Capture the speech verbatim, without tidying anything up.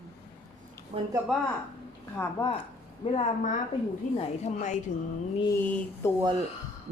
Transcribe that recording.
เหมือนกับว่าถามว่าเวลาม้าไปอยู่ที่ไหนทำไมถึงมีตัว